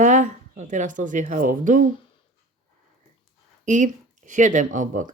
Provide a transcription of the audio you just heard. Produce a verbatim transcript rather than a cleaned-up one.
O, teraz to zjechało w dół. I siedem obok.